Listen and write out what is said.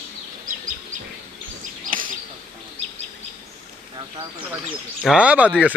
হ্যাঁ, বাজি গেছে।